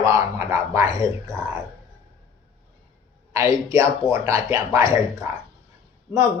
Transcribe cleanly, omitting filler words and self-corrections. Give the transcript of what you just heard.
मला बाहेर काढ, आईच्या पोटाच्या बाहेर काढ. मग.